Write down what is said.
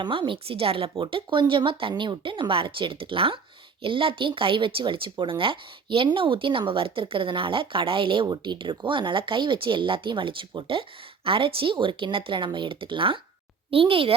அப்புறமா மிக்சி ஜாரில் போட்டு கொஞ்சமாக தண்ணி விட்டு நம்ம அரைச்சி எடுத்துக்கலாம். எல்லாத்தையும் கை வச்சு வலிச்சு போடுங்க. எண்ணெய் ஊற்றி நம்ம வறுத்துருக்கிறதுனால கடாயிலே ஒட்டிகிட்டு இருக்கும். அதனால் கை வச்சு எல்லாத்தையும் வலிச்சு போட்டு அரைச்சி ஒரு கிண்ணத்தில் நம்ம எடுத்துக்கலாம். நீங்கள் இதை